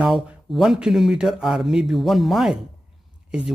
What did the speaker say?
Now 1 kilometer or maybe 1 mile is the